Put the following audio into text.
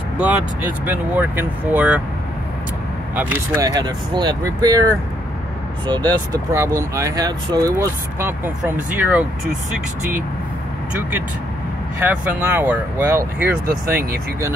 But it's been working for, obviously I had a flat repair, so that's the problem I had. So it was pumping from 0 to 60, took it half an hour. Well, here's the thing, if you're gonna